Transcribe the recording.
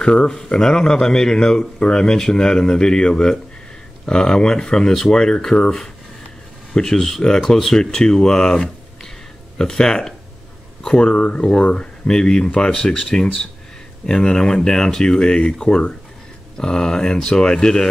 Kerf, and I don't know if I made a note or I mentioned that in the video, but I went from this wider kerf, which is closer to a fat quarter or maybe even 5/16, and then I went down to a quarter. And so I did a